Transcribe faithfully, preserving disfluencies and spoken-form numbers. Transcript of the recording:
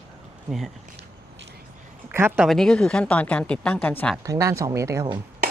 นี่ฮะ ครับต่อไปนี้ก็คือขั้นตอนการติดตั้งกันศาสตร์ทางด้าน สอง เมตรนะครับผม